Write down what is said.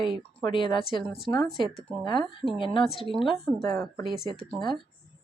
பொடி ஏதாச்சும் இருந்துச்சுன்னா சேர்த்துக்குங்க. நீங்கள் என்ன வச்சுருக்கீங்களோ அந்த பொடியை சேர்த்துக்குங்க.